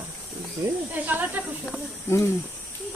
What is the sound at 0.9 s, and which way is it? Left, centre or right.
Speech, right.